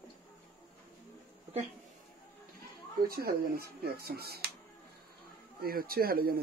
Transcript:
ওকে, এই হচ্ছে halogenation reactions, এই হচ্ছে হ্যালোজেনেশন।